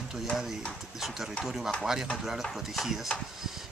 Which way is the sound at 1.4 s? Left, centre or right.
Centre.